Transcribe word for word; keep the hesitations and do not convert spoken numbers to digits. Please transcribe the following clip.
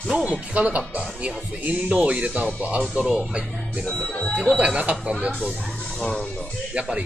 ローも効かなかった、に発。インロー入れたのとアウトロー入ってるんだけど、手応えなかったんだよ、正直。そうなんだ。やっぱり。